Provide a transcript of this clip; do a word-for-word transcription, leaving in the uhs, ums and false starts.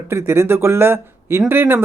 பற்றி தெரிந்து கொள்ள இன்றைய நமது.